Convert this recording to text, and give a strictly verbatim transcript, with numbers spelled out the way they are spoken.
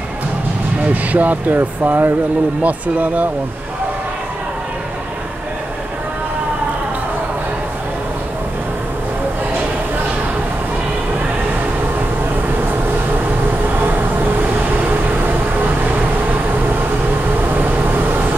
Nice shot there, five. A little mustard on that one.